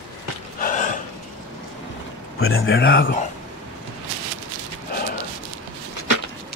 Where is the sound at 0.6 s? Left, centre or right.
Left.